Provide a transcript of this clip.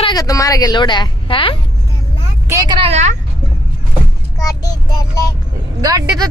करेगा तुम्हारे के लोड़ा है? के करेगा? गाड़ी तो।